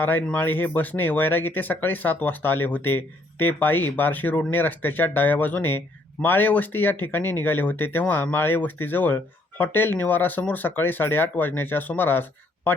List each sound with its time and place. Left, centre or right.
0.0 s speech: left